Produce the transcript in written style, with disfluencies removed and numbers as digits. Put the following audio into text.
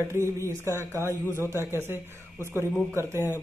Battery भी इसका कहाँ यूज़ होता है, कैसे उसको रिमूव करते हैं।